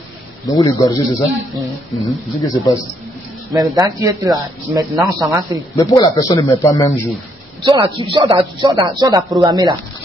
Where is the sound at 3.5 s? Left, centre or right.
Centre.